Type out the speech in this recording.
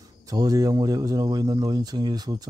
조제 약물에 의존하고 있는 노인층의 숫자.